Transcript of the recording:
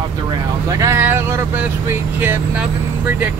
Off the rails. Like I had a little bit of sweet chip, nothing ridiculous.